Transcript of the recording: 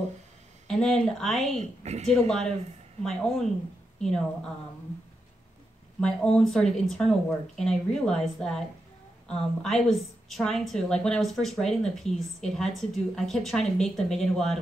And then I did a lot of my own, you know, my own sort of internal work, and I realized that I was trying to, like, when I was first writing the piece, it had to do, I kept trying to make the Mejien Guam out of